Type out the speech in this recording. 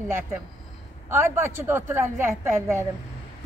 Millətim. Ay Bakıda oturan rəhbərlərim.